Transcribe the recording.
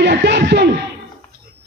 Tap song.